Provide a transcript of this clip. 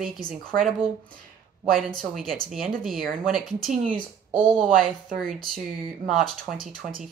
Is incredible. Wait until we get to the end of the year, and when it continues all the way through to March 2024.